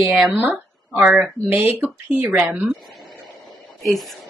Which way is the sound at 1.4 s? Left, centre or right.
Right.